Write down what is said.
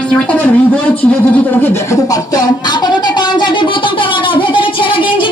আমার হৃদয় চিরে যদি তোমাকে দেখাতে পারতাম। আপাতত পাঞ্জাবির বোতামটা লাগাও, ভেতরে ছেঁড়া গেঞ্জি।